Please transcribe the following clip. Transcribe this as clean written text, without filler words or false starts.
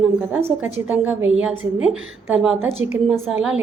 కదా, సో ఖచ్చితంగా వేయాల్సిందే. తర్వాత చికెన్ మసాలా.